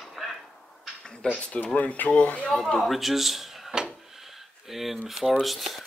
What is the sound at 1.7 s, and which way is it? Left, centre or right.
Speech, left.